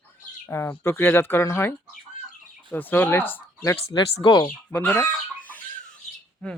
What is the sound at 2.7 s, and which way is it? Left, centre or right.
Speech, left.